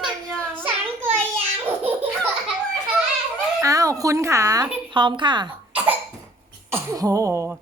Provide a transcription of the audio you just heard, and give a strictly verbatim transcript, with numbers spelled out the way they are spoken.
ช้างกลัวยัง อ้าวคุณขาพร้อมค่ะ โอ้โห